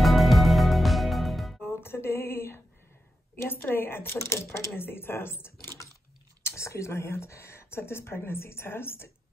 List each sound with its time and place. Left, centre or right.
0.0 s music: centre
1.6 s music: left
3.4 s speech: left
4.2 s speech: left
6.4 s speech: left